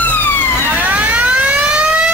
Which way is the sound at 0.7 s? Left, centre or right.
Right.